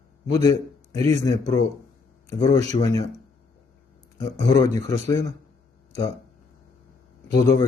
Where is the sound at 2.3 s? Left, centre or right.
Left.